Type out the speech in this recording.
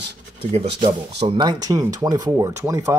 to give us double. So 19, 24, 25.